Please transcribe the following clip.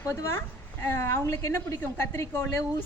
பொதுவாக அவங்களுக்கு என்ன பிடிக்கும்? கத்திரிக்கோல், ஊசி.